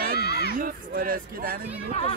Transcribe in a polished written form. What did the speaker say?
Wirf, Alter, es geht eine Minute.